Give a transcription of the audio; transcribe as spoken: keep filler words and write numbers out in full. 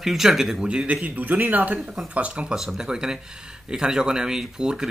ফিউচারকে দেখবো। যদি দেখি দুজনেই না থাকে, তখন first come first serve. দেখো, এখানে এখানে যখন আমি ফোরকে।